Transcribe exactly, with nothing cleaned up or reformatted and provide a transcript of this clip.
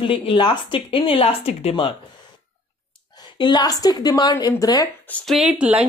Elastic, inelastic demand. Elastic demand ಅಂದ್ರೆ straight line.